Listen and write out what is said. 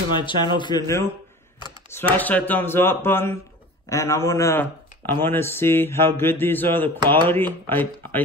To my channel if you're new. Smash that thumbs up button, and I wanna see how good these are, the quality. I